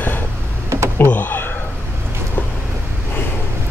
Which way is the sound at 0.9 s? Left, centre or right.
Left.